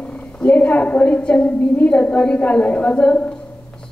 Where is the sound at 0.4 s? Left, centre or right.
Centre.